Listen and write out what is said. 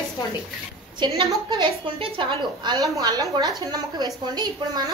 వేసుకోండి. చిన్న ముక్క వేసుకుంటే చాలు. అల్లం కూడా చిన్న ముక్క వేసుకోండి. ఇప్పుడు మనం